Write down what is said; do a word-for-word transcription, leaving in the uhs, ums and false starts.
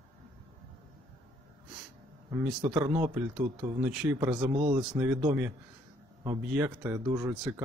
Місто Тернопіль, тут вночі приземлились невідомі об'єкти, дуже цікаво.